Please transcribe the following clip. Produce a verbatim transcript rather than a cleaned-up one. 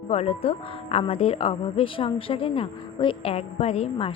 বলতো, আমাদের অভাবের সংসারে না ওই একবারে মাস।